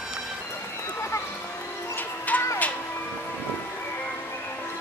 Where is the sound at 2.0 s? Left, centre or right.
Left.